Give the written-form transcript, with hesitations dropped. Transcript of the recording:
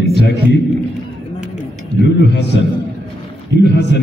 Kentucky. Lulu Hassan. Lulu Hassan.